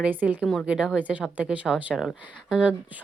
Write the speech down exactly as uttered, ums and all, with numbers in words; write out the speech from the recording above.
এই সিল্কি মুরগিটা হয়েছে সব থেকে সহজ সরল।